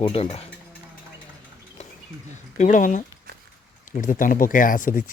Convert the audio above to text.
കൂട്ടുണ്ട. ഇവിടെ വന്ന് ഇവിടുത്തെ തണുപ്പൊക്കെ ആസ്വദിച്ച്.